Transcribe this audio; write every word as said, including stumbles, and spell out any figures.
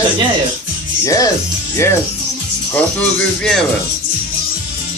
To nie jest. Jest, jest. Kosmos jest niebem.